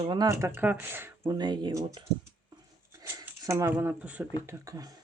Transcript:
Вона така у неї, от сама вона по собі така.